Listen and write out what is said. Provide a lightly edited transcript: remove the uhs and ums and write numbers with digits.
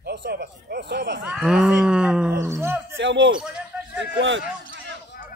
Olha o sol, Vaci. Olha o sol, Vaci. Selmo, tem quanto?